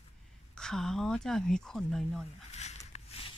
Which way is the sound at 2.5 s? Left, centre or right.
Centre.